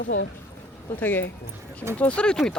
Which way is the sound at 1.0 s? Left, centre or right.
Left.